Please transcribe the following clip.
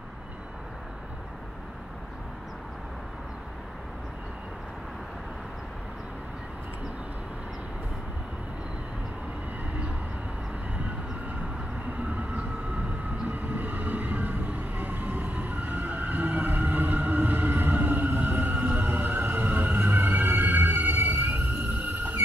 (no speech)